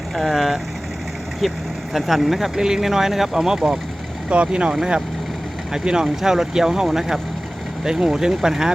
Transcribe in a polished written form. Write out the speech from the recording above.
คลิปสั้นๆนะครับเล็กๆน้อยๆนะครับเอามาบอกต่อพี่น้องนะครับ ให้พี่น้องชาวรถเกี่ยวเฮานะครับ ได้หูถึงปัญหา